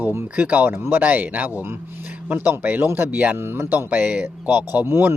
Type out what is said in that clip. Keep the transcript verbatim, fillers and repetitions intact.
ผมคือเก่าน่ะมันบ่ได้นะครับผม มันต้องไปลงทะเบียน มันต้องไปกรอกข้อมูล